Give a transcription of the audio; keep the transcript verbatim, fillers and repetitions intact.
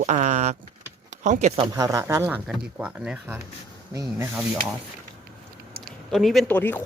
อ่า ห้องเก็บสัมภาระด้านหลังกันดีกว่านะคะ นี่นะคะ Vios ตัวนี้เป็นตัวที่